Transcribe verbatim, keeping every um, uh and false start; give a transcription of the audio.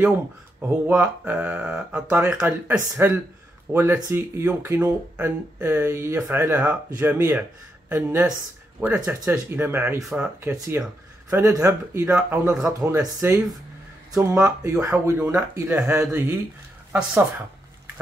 اليوم هو آه، الطريقة الأسهل والتي يمكن أن آه، يفعلها جميع الناس ولا تحتاج إلى معرفة كثيرة. فنذهب إلى أو نضغط هنا save، ثم يحولنا إلى هذه الصفحة.